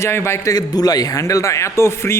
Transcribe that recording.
যে আমি বাইকটাকে দুলাই, হ্যান্ডেলটা এত ফ্রি।